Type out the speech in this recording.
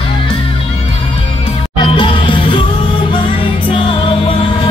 รู้ไหมเธอว่า